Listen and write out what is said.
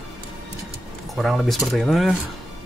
Kurang lebih seperti ini.